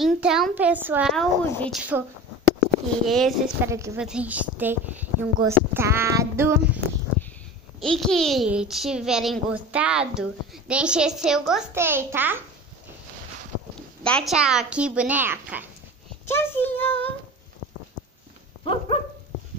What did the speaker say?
Então, pessoal, o vídeo foi esse. Espero que vocês tenham gostado. E que tiverem gostado, deixe seu gostei, tá? Dá tchau aqui, boneca. Tchauzinho!